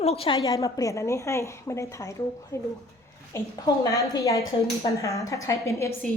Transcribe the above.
ลูกชายยายมาเปลี่ยนอันนี้ให้ไม่ได้ถ่ายรูปให้ดู ไอ้ห้องน้ำที่ยายเคยมีปัญหา ถ้าใครเป็น FC.